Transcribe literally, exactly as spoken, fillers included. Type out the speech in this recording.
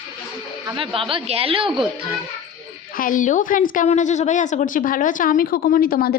আমার বাবা গেল কোথায়? হ্যালো ফ্রেন্ডস, কেমন আছো সবাই? আশা করছি ভালো আছো। আমি খুকুমণি তোমাদের।